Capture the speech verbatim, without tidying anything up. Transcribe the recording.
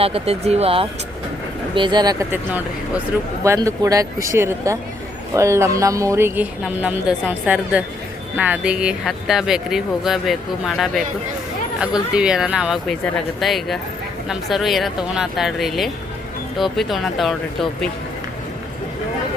ಆಕತೈತಿ ಜೀವ ಬೇಜಾರಾಕತೈತಿ ನೋಡ್ರಿ. ಹೊಸ್ರು ಬಂದು ಕೂಡ ಖುಷಿ ಇರುತ್ತೆ. ಒಳ್ಳೆ ನಮ್ಮ ನಮ್ಮ ಊರಿಗೆ, ನಮ್ಮ ನಮ್ದು ಸಂಸಾರದ ನಾದಿಗೆ ಹತ್ತಬೇಕ್ರಿ, ಹೋಗಬೇಕು, ಮಾಡಬೇಕು. ಅಗುಲ್ತೀವಿ ಅನ್ನೋಣ, ಅವಾಗ ಬೇಜಾರಾಗುತ್ತೆ. ಈಗ ನಮ್ಮ ಸರು ಏನೋ ತೊಗೊಳತ್ತಾಳ್ರಿ ಇಲ್ಲಿ, ಟೋಪಿ ತೊಗೊಳತ್ತಾಳ್ರಿ ಟೋಪಿ.